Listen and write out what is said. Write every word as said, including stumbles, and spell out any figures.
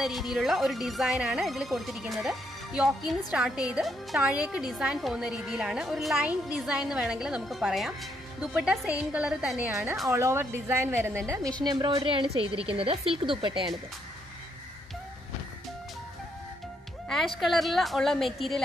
രീതിയിലുള്ള ഒരു ഡിസൈനാണ് ഇതിൽ കൊടുത്തിരിക്കുന്നത്. യോക്കിന്ന് സ്റ്റാർട്ട് ചെയ്ത് താഴേക്ക് ഡിസൈൻ പോകുന്ന രീതിയിലാണ്. ഒരു ലൈൻ ഡിസൈൻ എന്ന് വേണമെങ്കിൽ നമുക്ക് പറയാം. ദുപ്പട്ട സെയിം കളർ തന്നെയാണ്. All over design വരുന്നുണ്ട്. മിഷൻ എംബ്രോയിഡറി ആണ് ചെയ്തിരിക്കുന്നത്. സിൽക്ക് ദുപ്പട്ടയാണിത്. ആഷ് കളറിൽ ഉള്ള മെറ്റീരിയൽ.